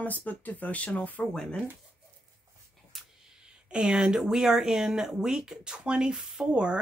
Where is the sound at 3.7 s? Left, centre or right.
Centre.